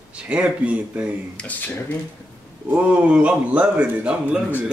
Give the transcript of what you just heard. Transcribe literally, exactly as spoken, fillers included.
Champion thing. That's champion? Ooh, I'm loving it. I'm loving it.